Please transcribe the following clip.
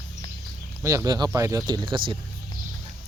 ไม่อยากเดินเข้าไปเดี๋ยวติดลิขสิทธิ์